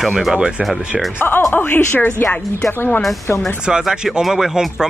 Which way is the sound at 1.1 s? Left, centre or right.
Left.